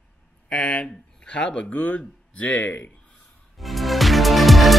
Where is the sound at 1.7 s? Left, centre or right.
Left.